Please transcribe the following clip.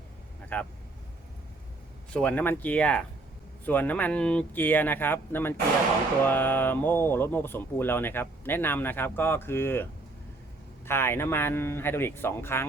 นะครับ ส่วนน้ำมันเกียร์นะครับ น้ำมันเกียร์ของตัวโม่รถโม่ผสมปูนเรานะครับ แนะนำนะครับก็คือ ถ่ายน้ำมันไฮดรอลิก 2 ครั้ง